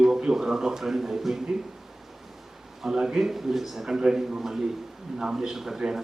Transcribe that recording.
ఒక round of training అయిపోయింది. అలాగే వీళ్ళకి సెకండ్ ట్రైనింగ్ మళ్ళీ నామినేషన్ ప్రక్రియ.